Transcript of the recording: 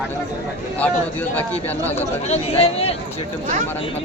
8-9 दिवस बाकी. 92,000 विकली गाय. तुमचा नंबर आणि.